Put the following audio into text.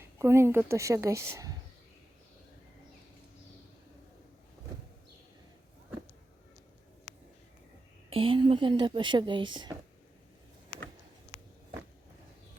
Kunin ko to siya, guys. Ayan, maganda pa siya, guys.